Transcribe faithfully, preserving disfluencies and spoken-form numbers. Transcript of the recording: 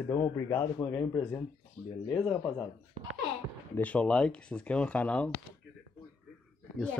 Dão obrigado quando ganha um presente. Beleza, rapaziada? É. Deixa o like, se inscreva no canal. E